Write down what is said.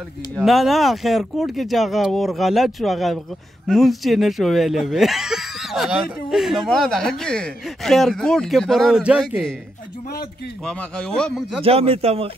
نه نه، خیرکوټ کې چې هغه اور غلط شو، هغه مونږ چې نه شو ویلی به. خیرکوټ کې په روژه کې جومات کې جامع ته مخ.